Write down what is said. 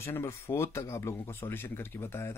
Question number 4 तक आप लोगों को सॉल्यूशन करके बताया था।